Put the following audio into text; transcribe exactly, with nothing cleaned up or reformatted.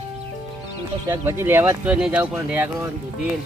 હું તો શાકભાજી લેવા જ તો નહીં જાવ, પણ રેગડો ને દૂધી.